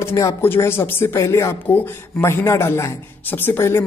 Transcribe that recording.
में आपको जो है सबसे पहले आपको महीना डालना है। सबसे पहले।